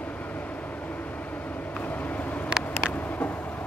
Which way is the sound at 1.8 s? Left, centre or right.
Left.